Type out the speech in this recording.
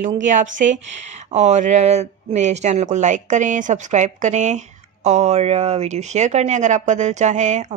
मिलूँगी आपसे। और मेरे चैनल को लाइक करें, सब्सक्राइब करें और वीडियो शेयर करें अगर आपका दिल चाहे।